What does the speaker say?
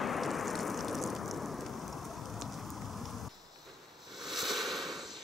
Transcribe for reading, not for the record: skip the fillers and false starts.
(no speech)